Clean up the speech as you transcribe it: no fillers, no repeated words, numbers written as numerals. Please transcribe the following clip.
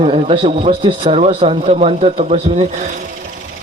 तसे उपस्थित सर्व संत महंत तपस्विनी.